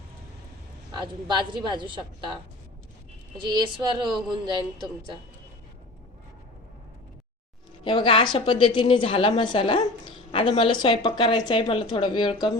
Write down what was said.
अजून बाजरी भाजू शकता, म्हणजे येसवर होऊन जाईल तुमचा. हे बघा, अशा पद्धतीने झाला मसाला. आता मला स्वयंपाक करायचा आहे, मला थोडा वेळ कमी.